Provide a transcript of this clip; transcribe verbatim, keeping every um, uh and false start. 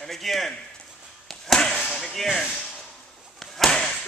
And again. And again.